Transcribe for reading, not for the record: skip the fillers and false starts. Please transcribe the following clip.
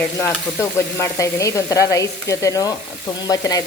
ಎರಡನ್ನೂ ಹಾಕ್ಬಿಟ್ಟು ಗೊಜ್ಜು ಮಾಡ್ತಾಯಿದ್ದೀನಿ. ಇದೊಂಥರ ರೈಸ್ ಜೊತೆನೂ ತುಂಬ ಚೆನ್ನಾಗಿ.